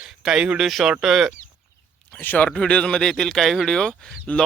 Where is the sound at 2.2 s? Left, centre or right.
Left.